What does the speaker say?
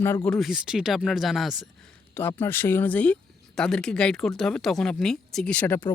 আপনার গরুর হিস্ট্রিটা আপনার জানা আছে, তো আপনার সেই অনুযায়ী তাদেরকে গাইড করতে হবে, তখন আপনি চিকিৎসাটা।